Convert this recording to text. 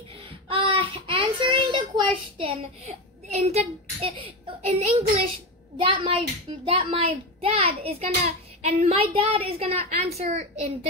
Answering the question in English that my dad is gonna answer in.